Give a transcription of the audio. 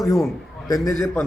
घेऊन त्यांनी जे